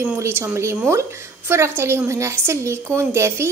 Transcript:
موليتهم les moules، فرغت عليهم هنا عسل اللي يكون دافي.